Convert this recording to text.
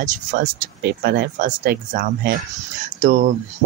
आज first paper है, first exam है, तो।